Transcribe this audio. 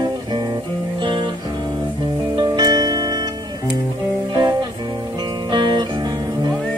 (no speech)